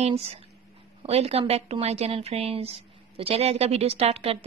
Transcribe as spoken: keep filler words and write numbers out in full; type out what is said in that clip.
Friends, welcome back to my channel friends. तो चलिए आज का वीडियो स्टार्ट करते।